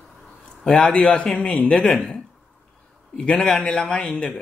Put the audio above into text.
ඔය ආදී වශයෙන් මේ ඉඳගෙන ඉගෙන ගන්න ළමයි ඉඳගෙන.